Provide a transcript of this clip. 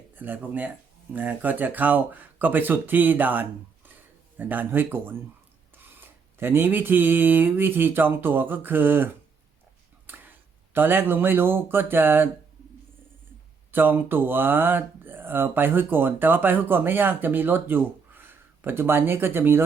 อะไรพวกเนี้ยนะก็จะเข้าก็ไปสุดที่ด่านห้วยโกน แต่นี้วิธีจองตั๋วก็คือ ตอนแรกลุงไม่รู้ก็จะ จองตั๋ว ไปห้วยโกน แต่ว่าไปห้วยโกนไม่ยากจะมีรถอยู่ ปัจจุบันนี้ก็จะมีรถ